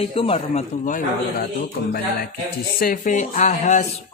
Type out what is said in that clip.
Assalamualaikum warahmatullahi wabarakatuh. Kembali lagi di CV Ahas.